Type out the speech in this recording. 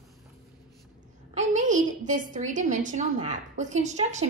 I made this three-dimensional map with construction